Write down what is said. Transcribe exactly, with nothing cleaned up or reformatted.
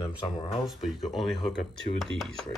Them somewhere else, but you can only hook up two of these right.